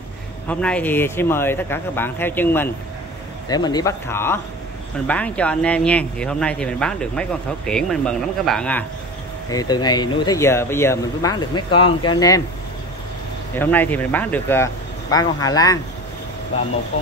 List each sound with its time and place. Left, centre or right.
0.5 s speech: centre
13.6 s speech: centre
16.9 s speech: centre